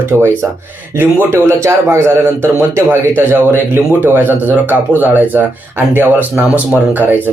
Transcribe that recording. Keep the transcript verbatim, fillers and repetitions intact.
ठेवायचा. लिंबू ठेवला, चार भाग झाल्यानंतर मध्यभागी त्याच्यावर एक लिंबू ठेवायचा आणि त्याच्यावर कापूर जाळायचा आणि देवाला नामस्मरण करायचं.